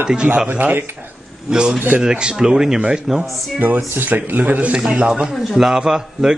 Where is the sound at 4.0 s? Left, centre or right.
Right.